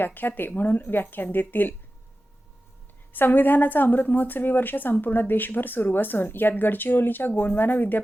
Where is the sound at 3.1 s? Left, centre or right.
Left.